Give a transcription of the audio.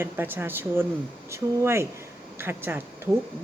ประชาชนช่วยขจัดทุกข์